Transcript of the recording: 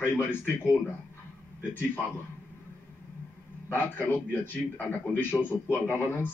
Primary stakeholder, the tea farmer. That cannot be achieved under conditions of poor governance.